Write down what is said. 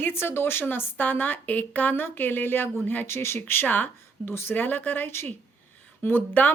काहीच दोष नसताना एकानं केलेल्या गुन्ह्याची शिक्षा दुसऱ्याला करायची. मुद्दाम.